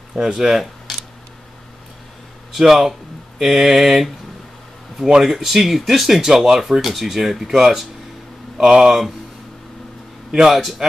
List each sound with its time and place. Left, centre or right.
0.1 s speech: centre
2.6 s speech: centre
8.5 s speech: right
10.5 s speech: centre